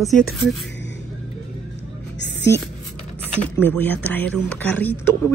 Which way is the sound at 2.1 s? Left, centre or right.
Left.